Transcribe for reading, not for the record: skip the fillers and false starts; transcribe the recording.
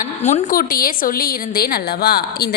முன்கூட்டியே சொல்லியிருந்தேன் அல்லவா? இந்த